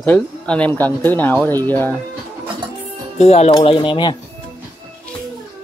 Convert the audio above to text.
Thứ anh em cần thứ nào thì cứ alo lại giùm em ha.